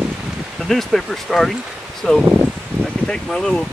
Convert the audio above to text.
The newspaper's starting, so I can take my little